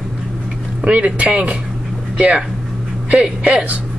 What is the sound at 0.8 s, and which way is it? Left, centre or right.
A woman's voice, right.